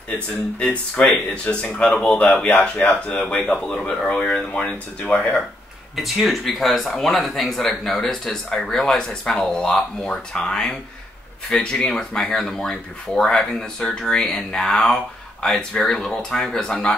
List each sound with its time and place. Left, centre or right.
0.6 s speech: centre
5.9 s speech: centre